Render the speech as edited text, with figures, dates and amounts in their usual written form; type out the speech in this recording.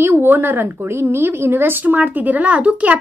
ನೀವು ಓನರ್ ಅನ್ಕೊಳ್ಳಿ, ನೀವು ಇನ್ವೆಸ್ಟ್ ಮಾಡ್ತಿದ್ದೀರಲ್ಲ ಅದು.